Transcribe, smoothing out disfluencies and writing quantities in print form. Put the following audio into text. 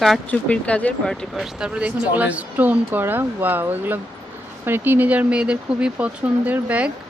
কারচুপির কাজের party purse. তারপরে দেখুন এগুলো স্টোন করা, ওয়াও, এগুলো মানে টিনেজার মেয়েদের খুবই পছন্দের ব্যাগ।